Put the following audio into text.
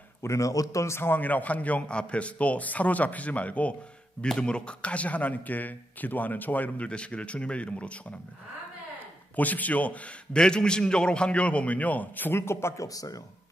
우리는 어떤 상황이나 환경 앞에서도 사로잡히지 말고 믿음으로 끝까지 하나님께 기도하는 저와 여러분들 되시기를 주님의 이름으로 축원합니다. 보십시오. 내 중심적으로 환경을 보면요, 죽을 것밖에 없어요.